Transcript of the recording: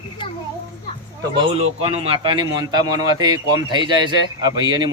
તો બહુ લોકોનું માતાની મોનતા માનવાથી કોમ થઈ જાય છે. આ ભાઈઓની.